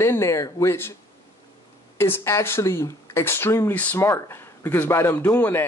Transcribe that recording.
In there, which is actually extremely smart, because by them doing that,